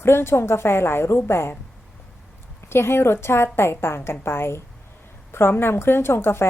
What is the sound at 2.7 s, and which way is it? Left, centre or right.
A woman's voice, left.